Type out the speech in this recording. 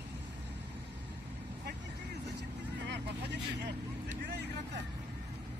Уходи, Кирилл, зачем ты? Подходи ближе. Забирай игрока.